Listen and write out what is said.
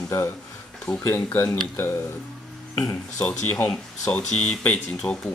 的图片跟你的手机背景桌布。